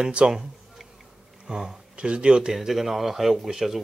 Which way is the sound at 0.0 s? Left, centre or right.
Centre.